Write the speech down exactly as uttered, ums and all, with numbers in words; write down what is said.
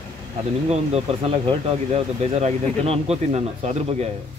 ಅದು ನಿಮಗೂ ಒಂದು ಪರ್ಸನಲಾಗಿ ಹರ್ಟ್ ಆಗಿದೆ, ಅದು ಬೇಜಾರಾಗಿದೆ ಅಂತಲೂ ಅನ್ಕೋತೀನಿ ನಾನು. ಸೊ ಅದ್ರ ಬಗ್ಗೆ.